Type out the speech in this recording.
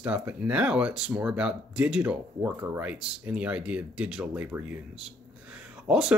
Stuff, but now it's more about digital worker rights and the idea of digital labor unions. Also,